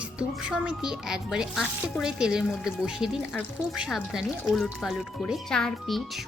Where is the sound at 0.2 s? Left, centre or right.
Centre.